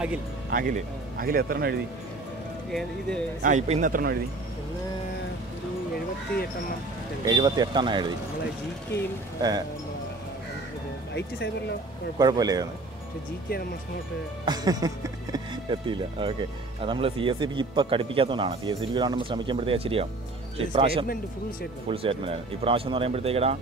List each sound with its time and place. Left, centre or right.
0.5 s speech: right
2.7 s speech: centre
3.4 s speech: right
7.2 s speech: centre
11.1 s speech: left
12.2 s speech: centre
14.4 s speech: centre